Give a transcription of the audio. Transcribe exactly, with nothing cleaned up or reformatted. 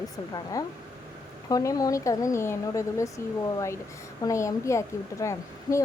சொல்கிறாங்க. உடனே மோனிகா வந்து நீ என்னோட இதில் சிஇஓ ஆகிடு, உன்னை எம்டி ஆக்கி விட்டுறேன், நீ.